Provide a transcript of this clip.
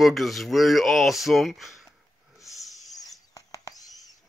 Book is really awesome.